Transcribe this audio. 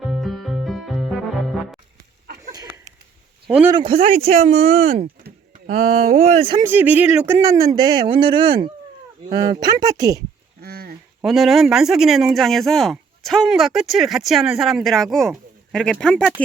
오늘은 고사리 체험은 5월 31일로 끝났는데 오늘은 팜파티. 오늘은 만석이네 농장에서 처음과 끝을 같이 하는 사람들하고 이렇게 팜파티.